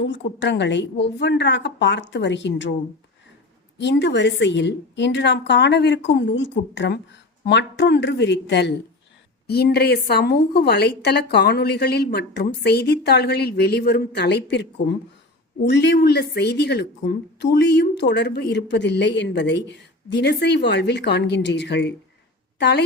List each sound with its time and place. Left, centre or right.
0.0 s a woman's voice: left
3.8 s a woman's voice: left